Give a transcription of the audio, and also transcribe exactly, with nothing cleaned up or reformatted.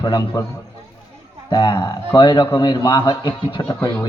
প্রণাম করব। তা কয় রকমের মা হয় একটু ছোট করে বলি।